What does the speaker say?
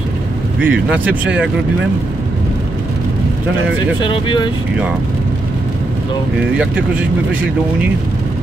Widzisz, na Cyprze jak robiłem? Na Cyprze robiłeś? Ja. No. Jak tylko żeśmy wyszli do Unii,